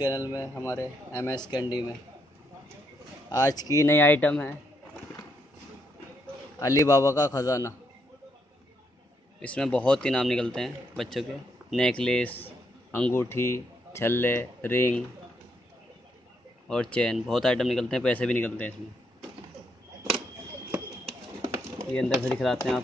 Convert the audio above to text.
Channel में हमारे MS candy में आज की नई आइटम है अली बाबा का ख़जाना। इसमें बहुत ही नाम निकलते हैं बच्चों के, नेकलेस, अंगूठी, छल्ले, रिंग और चैन, बहुत आइटम निकलते हैं, पैसे भी निकलते हैं इसमें। ये अंदर से दिखलाते हैं आप।